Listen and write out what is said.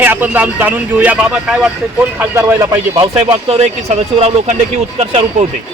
आपण जाणून घेऊया. बाबा, काय वाटतंय, कोण खासदार व्हायला पाहिजे, भाऊसाहेब वाकचौरे की सदाशिवराव लोखंडे की उत्कर्षा रुपवते?